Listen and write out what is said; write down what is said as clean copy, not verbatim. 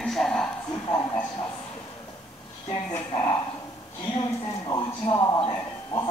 車が通過いたします。危険ですから、黄色い線の内側までお